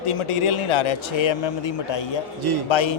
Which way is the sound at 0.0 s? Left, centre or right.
Left.